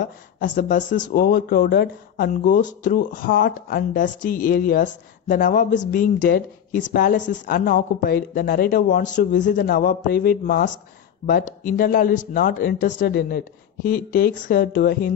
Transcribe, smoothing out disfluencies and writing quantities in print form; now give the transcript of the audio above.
As the bus is overcrowded and goes through hot and dusty areas. The Nawab is being dead, his palace is unoccupied. The narrator wants to visit the Nawab private mosque, but Inderlal is not interested in it. He takes her to a Hindu.